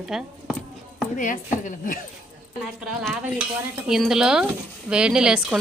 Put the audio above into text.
ఇందులో వేడి నీళ్ళు వేసుకుంటాం.